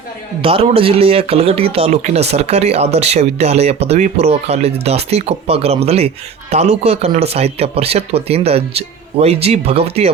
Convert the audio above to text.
ಧಾರವಾಡ ಜಿಲ್ಲೆಯ ಕಲಘಟಗಿ ತಾಲೂಕಿನ ಸರ್ಕಾರಿ ಆದರ್ಶ ವಿದ್ಯಾಲಯ ಪದವಿ ಪೂರ್ವ ಕಾಲೇಜು ದಾಸ್ತಿಕೊಪ್ಪ ಗ್ರಾಮದಲ್ಲಿ ತಾಲೂಕಾ ಕನ್ನಡ ಸಾಹಿತ್ಯ ಪರಿಷತ್ ವತಿಯಿಂದ YG Bhagavati.